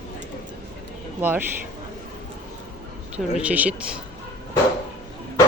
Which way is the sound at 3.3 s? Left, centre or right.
Centre.